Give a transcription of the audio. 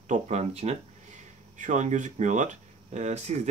Toprağın içine. Şu an gözükmüyorlar. Siz de